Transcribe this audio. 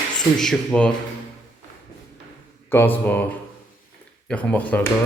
Su, işıq var, qaz var. Yaxın vaxtlarda.